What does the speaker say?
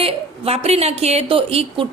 વાપરી નાખીએ તો એ.